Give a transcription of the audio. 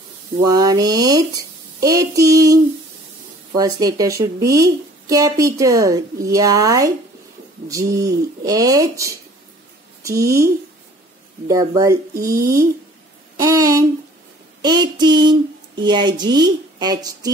1 8 18. First letter should be capital. E I G H T E E N 18. E I G H T.